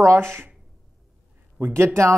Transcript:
Brush. We get down.